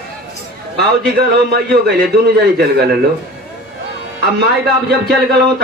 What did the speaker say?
बाबूजी गल हो, मैयो गए, दोनों जने चल गए लो। अब माई बाप जब चल गल।